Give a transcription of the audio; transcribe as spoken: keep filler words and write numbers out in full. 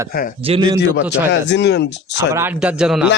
হ্যাঁ, দ্বিতীয় বাচ্চা। জেনুইন তথ্য ছয় হ্যাঁ, দাঁত। জেনুইন। আবার আট দাঁত যেন না। না।